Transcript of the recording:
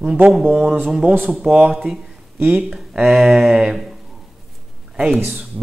Um bom bônus, um bom suporte e é isso.